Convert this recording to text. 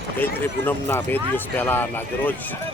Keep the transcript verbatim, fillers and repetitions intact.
ચૈત્રી પૂનમના બે દિવસ પહેલાં આજરોજ.